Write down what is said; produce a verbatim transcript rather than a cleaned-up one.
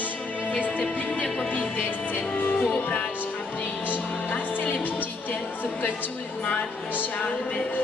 Este plin de copii veseli, cu obraji aprinși, casele pitite sub căciuli mari și albe.